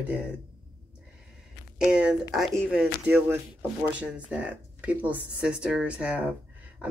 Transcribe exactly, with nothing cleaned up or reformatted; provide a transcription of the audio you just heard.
Did. And I even deal with abortions that people's sisters have.